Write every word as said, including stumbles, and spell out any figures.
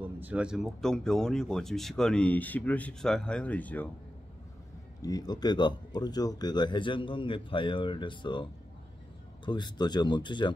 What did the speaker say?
제가 지금 목동병원이고 지금 시간이 십일 월 십사일 화요일이죠. 이 어깨가, 오른쪽 어깨가 회전근개 파열돼서 거기서 또 제가 멈추지 않고.